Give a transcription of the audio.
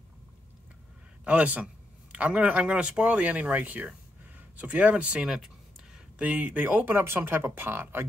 Now listen, I'm gonna spoil the ending right here. So if you haven't seen it, they open up some type of pot, a